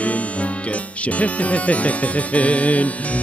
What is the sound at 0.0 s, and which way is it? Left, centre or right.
Music, left.